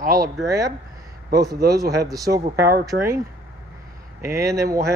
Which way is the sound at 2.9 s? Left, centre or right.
Right.